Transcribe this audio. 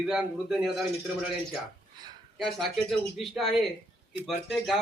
दिव्यांग वृद्ध निराधार मित्रमंडळ यांच्या या शाखेचं उद्दिष्ट आहे की प्रत्येक गाव.